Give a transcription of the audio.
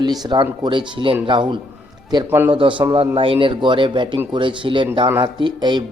Run করেছিলেন রাহুল। 53.9-এর গড়ে batting করেছিলেন ডানহাতি এই।